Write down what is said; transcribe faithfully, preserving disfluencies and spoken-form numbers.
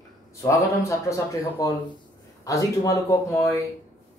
স্বাগতম ছাত্ৰ ছাত্ৰীসকল। আজি তোমালোকক মই।